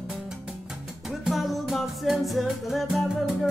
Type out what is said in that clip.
If I lose my senses to let that little girl.